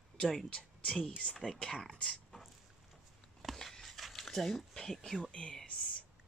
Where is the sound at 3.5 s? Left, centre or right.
Centre.